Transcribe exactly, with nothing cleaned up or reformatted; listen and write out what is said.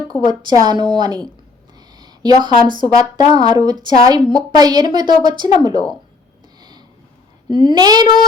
వచ్చాను అని. యోహాను సువార్త ఆరు అధ్యాయం ముప్పై ఎనిమిదో వచనములో నేను.